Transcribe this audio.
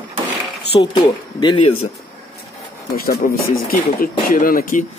Soltou, beleza. Vou mostrar pra vocês aqui que eu tô tirando aqui.